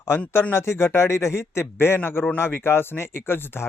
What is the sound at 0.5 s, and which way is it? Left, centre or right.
Speech, left.